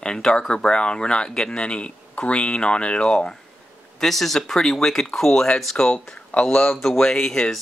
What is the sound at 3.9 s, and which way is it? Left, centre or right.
Speech, centre.